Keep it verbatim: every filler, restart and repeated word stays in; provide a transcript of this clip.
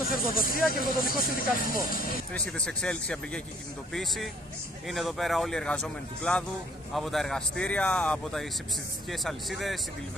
Εργοδοσία και εργοδοτικό συνδικαλισμό. Βρίσκεται σε εξέλιξη η απεργιακή κινητοποίηση. Είναι εδώ πέρα όλοι οι εργαζόμενοι του κλάδου, από τα εργαστήρια, από τις επισιτιστικές αλυσίδες, οι.